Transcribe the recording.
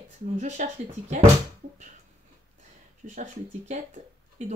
Donc je cherche l'étiquette. Je cherche l'étiquette. Et donc